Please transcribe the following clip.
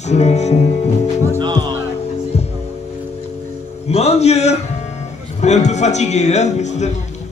Mon Dieu, un peu fatigué, hein, mais c'est tellement bon.